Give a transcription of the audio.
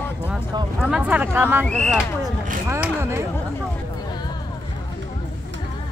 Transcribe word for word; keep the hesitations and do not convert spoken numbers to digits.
까만 차를 까만 그거. 다양하네.